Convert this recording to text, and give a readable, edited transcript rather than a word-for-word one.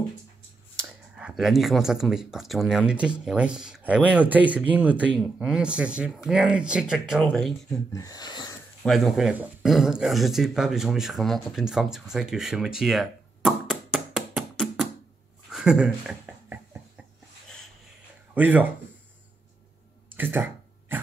La nuit commence à tomber, parce qu'on est en été. Et ouais, l'été, c'est bien l'été. C'est bien l'été, ouais. Ouais, donc voilà quoi. Je sais pas, mais je suis vraiment en pleine forme, c'est pour ça que je suis à moitié. Oliver, qu'est-ce que t'as?